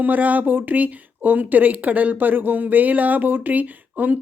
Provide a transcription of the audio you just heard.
குமரா போற்றி. ஓம் திரைக்கடல் பருகும் வேலா போற்றி. ஓம்.